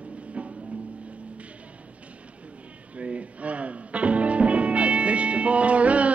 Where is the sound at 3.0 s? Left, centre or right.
Right.